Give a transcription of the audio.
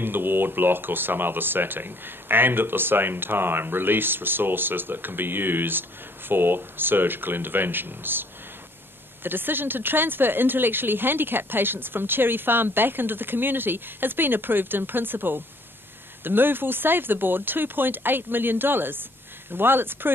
In the ward block or some other setting, and at the same time release resources that can be used for surgical interventions. The decision to transfer intellectually handicapped patients from Cherry Farm back into the community has been approved in principle. The move will save the board $2.8 million. And while it's proved